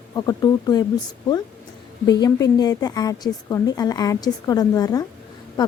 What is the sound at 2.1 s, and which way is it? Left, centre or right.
A woman's voice, centre.